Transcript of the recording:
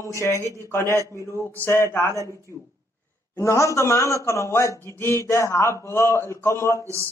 مشاهدي قناة ملوك ساد على اليوتيوب. النهاردة معانا قنوات جديدة عبر القمر.